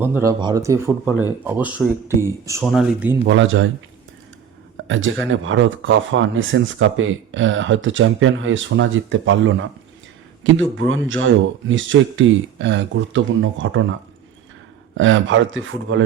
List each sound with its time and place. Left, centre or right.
0.0 s speech: centre
3.2 s speech: right
4.9 s speech: right
14.9 s speech: right